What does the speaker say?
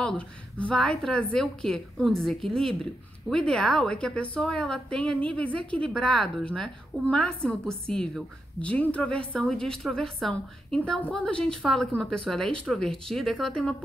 Vai trazer o quê? Um desequilíbrio. O ideal é que a pessoa ela tenha níveis equilibrados, né? O máximo possível de introversão e de extroversão. Então, quando a gente fala que uma pessoa ela é extrovertida, é que ela tem uma